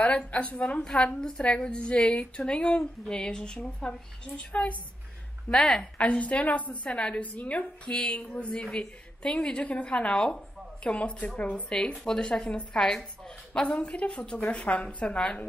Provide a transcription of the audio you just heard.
Agora a chuva não tá dando trégua de jeito nenhum. E aí a gente não sabe o que a gente faz, né? A gente tem o nosso cenáriozinho, que inclusive tem vídeo aqui no canal, que eu mostrei pra vocês. Vou deixar aqui nos cards. Mas eu não queria fotografar no cenário.